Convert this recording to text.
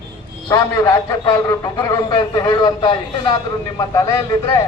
ಸ್ವಾಮಿ ರಾಜ್ಯಪಾಲರು ಬಿದಿರುಗೊಂಬೆ ಅಂತ ಹೇಳುವಂತ ಏನಾದ್ರೂ ನಿಮ್ಮ ತಲೆಯಲ್ಲಿದ್ರೆ.